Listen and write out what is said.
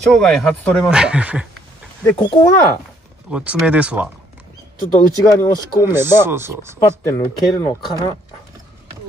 生涯初取れました。で、ここは、これ爪ですわ。ちょっと内側に押し込めば、そうそうそう。パッて抜けるのかな。